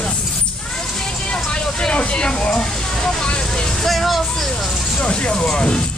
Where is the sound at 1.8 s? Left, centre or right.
Left.